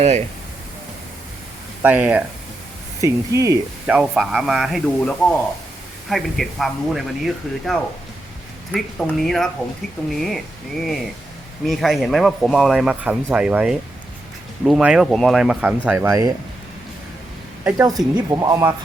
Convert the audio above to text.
เลย แต่ สิ่งที่จะเอาฝามาให้ดูแล้วก็ให้เป็นเกร็ดความรู้ในวันนี้ก็คือเจ้า trick ตรงนี้นะครับผม trick ตรงนี้นี่มีใครเห็นไหมว่าผมเอาอะไรมาขันใส่ไว้ รู้ไหมว่าผมเอาอะไรมาขันใส่ไว้ ไอ้เจ้าสิ่งที่ผมเอามา